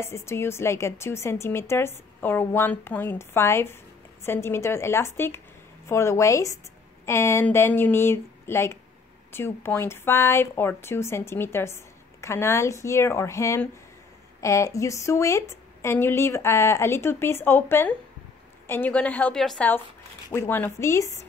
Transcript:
Is to use like a 2 centimeters or 1.5 centimeters elastic for the waist, and then you need like 2.5 or 2 centimeters canal here or hem. You sew it and you leave a little piece open, and you're gonna help yourself with one of these.